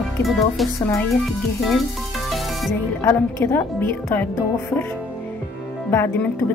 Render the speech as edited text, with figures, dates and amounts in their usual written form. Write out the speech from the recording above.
تركبوا ضوافر صناعية في الجهاز زي القلم كده بيقطع الضوافر بعد ما انتوا.